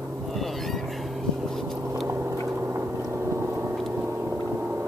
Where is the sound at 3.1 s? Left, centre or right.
Right.